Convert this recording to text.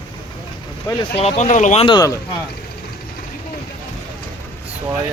पहिले 16-15ला वांदा झालं. 16.